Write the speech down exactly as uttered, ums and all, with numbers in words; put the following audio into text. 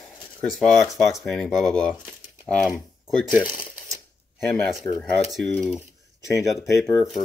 Chris Fox, Fox Painting, blah, blah, blah. Um, quick tip, Handmasker, how to change out the paper for